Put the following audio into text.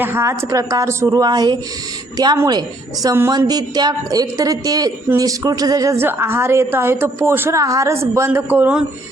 हाच प्रकार सुरू आहे. त्यामुळे संबंधित त्या एकतरी ते निकृष्ट दर्जाचा जो आहार येतो आहे तो पोषण आहारच बंद करून.